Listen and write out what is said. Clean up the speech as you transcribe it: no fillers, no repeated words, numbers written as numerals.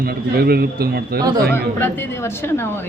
ನಾಟಕ ಬೇರೆ ಬೇರೆ ರೂಪದಲ್ಲಿ ಮಾಡ್ತಾ ಇದ್ದಾರೆ. ಹೌದು, ಪ್ರತಿ ವರ್ಷ ನಾವು.